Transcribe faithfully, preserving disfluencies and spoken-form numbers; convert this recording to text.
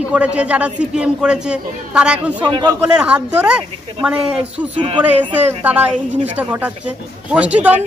করেছে, যারা সিপিএম করেছে, তারা এখন শঙ্কর কোলের হাত ধরে মানে সুরসুর করে এসে তারা এই জিনিসটা ঘটাচ্ছে। গোষ্ঠীদ্বন্দ্ব।